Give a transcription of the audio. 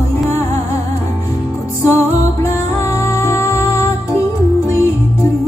Kot so oblaki v vetru.